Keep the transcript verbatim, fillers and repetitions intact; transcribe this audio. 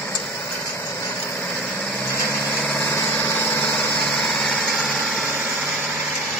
(no speech)